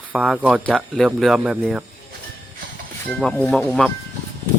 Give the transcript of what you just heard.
ฟ้าก็จะเหลื่อมๆแบบนี้ครับ มุมับมุมับมุมับ